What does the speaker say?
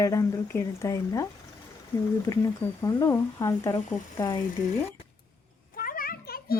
ಬೇಡ ಅಂದರೂ ಕೇಳ್ತಾ ಇಲ್ಲ. ಇವಿಬ್ಬರನ್ನ ಕರ್ಕೊಂಡು ಹಾಲು ತರಕ್ಕೆ ಹೋಗ್ತಾ ಇದ್ದೀವಿ.